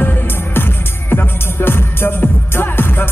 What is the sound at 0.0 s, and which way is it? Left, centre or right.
Music, left.